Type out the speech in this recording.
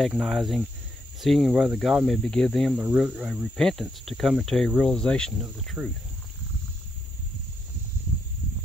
Agonizing, seeing whether God may give them a repentance to come into a realization of the truth.